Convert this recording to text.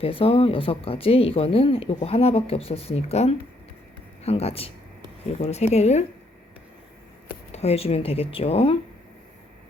곱해서 6가지. 이거는 요거 하나밖에 없었으니까 한 가지. 이거를 세 개를 더해주면 되겠죠.